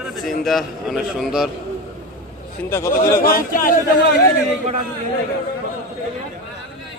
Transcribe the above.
চিন্তা অনেক সুন্দর। চিন্তা কত করে কয়?